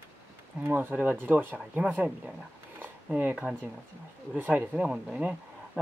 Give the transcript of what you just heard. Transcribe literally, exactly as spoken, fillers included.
もうそれは自動車がいけませんみたいな、えー、感じになってました。うるさいですね、本当にね。